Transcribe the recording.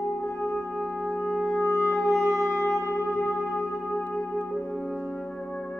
(no speech)